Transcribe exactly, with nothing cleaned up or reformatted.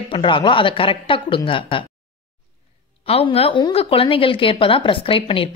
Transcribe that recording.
பண்ணுறாங்களோ அதை கரெக்டாக கொடுங்க. அவங்க உங்கள் குழந்தைங்களுக்கு ஏற்ப தான் ப்ரெஸ்கிரைப் பண்ணியிருப்பாங்க.